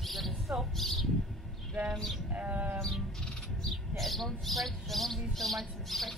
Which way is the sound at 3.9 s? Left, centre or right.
Centre.